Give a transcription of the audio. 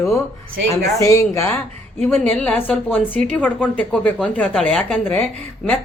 ಆಮೇಲೆ ಶೇಂಗಾ ಇವನ್ನೆಲ್ಲ ಸ್ವಲ್ಪ ಒಂದು ಸೀಟಿ ಹೊಡ್ಕೊಂಡು ತೆಕ್ಕೋಬೇಕು ಅಂತ ಹೇಳ್ತಾಳೆ. ಯಾಕಂದರೆ.